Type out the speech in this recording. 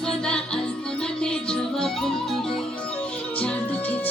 সাদা আলপনাতে জবা ফুল তুলে চাঁদ উঠেছে।